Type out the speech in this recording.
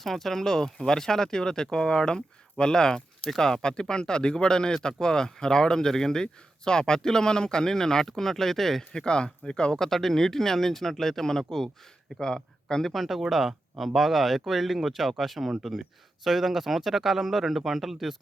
సంవత్సరంలో వర్షాల తీవ్రత ఎక్కువ కావడం వల్ల ఇక పత్తి పంట దిగుబడి అనేది తక్కువ రావడం జరిగింది. సో ఆ పత్తిలో మనం కందిని నాటుకున్నట్లయితే ఇక ఒక తడి నీటిని అందించినట్లయితే మనకు ఇక కంది పంట కూడా బాగా ఎక్కువ ఈల్డింగ్ వచ్చే అవకాశం ఉంటుంది. సో ఈ విధంగా సంవత్సర కాలంలో రెండు పంటలు.